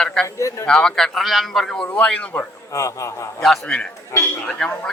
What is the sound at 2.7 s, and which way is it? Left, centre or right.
Speech, left.